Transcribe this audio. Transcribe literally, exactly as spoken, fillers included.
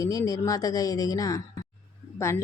సినీ నిర్మాతగా ఎదిగిన.